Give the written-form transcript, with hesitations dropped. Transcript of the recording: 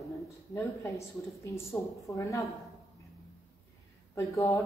No place would have been sought for another. But God